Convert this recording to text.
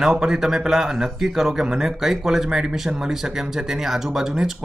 એના ઉપરથી તમે પેલા નક્કી કરો કે મને કઈ કોલેજમાં એડમિશન મળી શકે એમ છે, તેની આજુબાજુની જ.